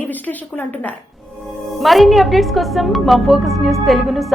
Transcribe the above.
విశ్లేషకులు అంటున్నారు. మరిన్ని అప్డేట్స్ కోసం మా ఫోకస్ న్యూస్ తెలుగును.